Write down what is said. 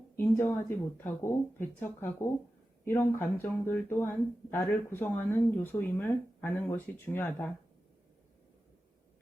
인정하지 못하고 배척하고 이런 감정들 또한 나를 구성하는 요소임을 아는 것이 중요하다.